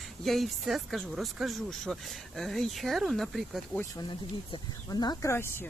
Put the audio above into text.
Я їй все скажу, розкажу, що гейхеру, наприклад, ось вона, дивіться, вона краще.